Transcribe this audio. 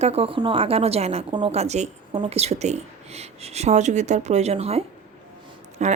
কখনো আগানো যায় না কোনো কাজেই, কোনো কিছুতেই, সহযোগিতার প্রয়োজন হয়। আর।